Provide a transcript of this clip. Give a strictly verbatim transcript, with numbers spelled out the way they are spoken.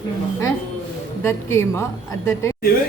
Eh? That came uh, at that time.